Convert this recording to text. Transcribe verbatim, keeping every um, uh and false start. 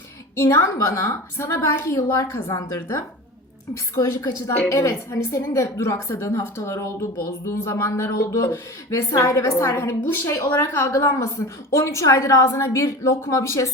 İnan bana, sana belki yıllar kazandırdı. Psikolojik açıdan Evet. evet, hani senin de duraksadığın haftalar oldu, bozduğun zamanlar oldu vesaire vesaire. Hani bu şey olarak algılanmasın. on üç aydır ağzına bir lokma bir şey.